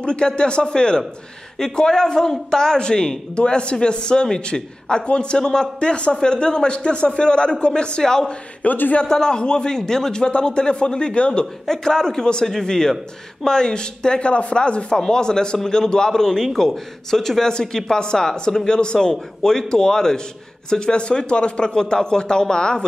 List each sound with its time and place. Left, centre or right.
0.0 s a man's voice: left
8.0 s speech: centre
8.6 s a man's voice: left
9.0 s speech: left
10.2 s a man's voice: left
11.6 s a man's voice: centre; by 15.0 s left
15.0 s a man's voice: left
20.7 s speech: left